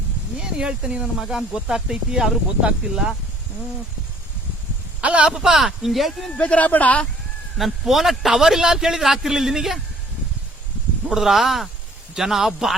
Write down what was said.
ಏನ್ ಹೇಳ್ತಾನೆ ನನ್ನ ಮಗ ಅಂತ ಗೊತ್ತಾಗ್ತೈತಿ, ಆದ್ರೂ ಗೊತ್ತಾಗ್ತಿಲ್ಲ. ಅಲ್ಲ ಪಾಪ, ಹಿಂಗ್ ಹೇಳ್ತೀನಿ ಅಂತ ಬೇಜಾರಾಗ್ಬೇಡ. ನನ್ ಫೋನ ಟವರ್ ಇಲ್ಲ ಅಂತ ಹೇಳಿದ್ರೆ ಆಗ್ತಿರ್ಲಿಲ್ಲ ನಿನಗೆ. ನೋಡಿದ್ರಾ ಜನ?